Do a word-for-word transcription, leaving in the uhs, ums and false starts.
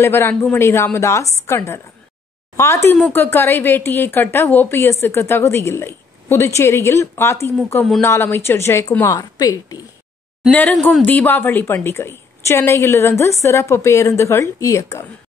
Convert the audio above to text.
தலைவர் அன்புமணி ராமதாஸ் கண்டனம். அதிமுக கரை வேட்டியை கட்ட ஓபிஎஸ்க்கு தகுதியில்லை. புதுச்சேரியில் அதிமுக முன்னாள் அமைச்சர் ஜெயக்குமார் பேட்டி. நெருங்கும் தீபாவளி பண்டிகை, சென்னையிலிருந்து சிறப்பு பேருந்துகள் இயக்கம்.